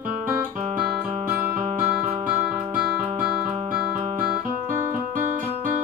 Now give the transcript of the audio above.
(no speech)